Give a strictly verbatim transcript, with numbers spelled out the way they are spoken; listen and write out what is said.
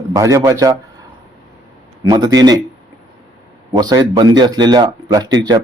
भाजपाच्या मदतीने वसईत बंदी असलेल्या प्लास्टिकच्या.